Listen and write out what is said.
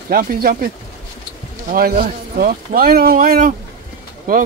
Jumping, jumping. Давай, давай. Давай, давай, давай.